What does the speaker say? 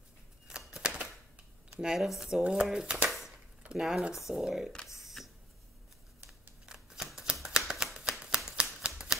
Knight of Swords, Nine of Swords.